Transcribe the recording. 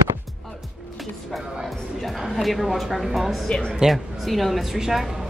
Oh, just Gravity Falls in general. Have you ever watched Gravity Falls? Yes. Yeah. So you know the Mystery Shack?